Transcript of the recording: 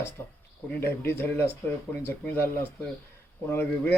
असतात. कोणी डायबिटीज झालेलं असतं, कोणी जखमी झालेलं असतं, कोणाला वेगळे.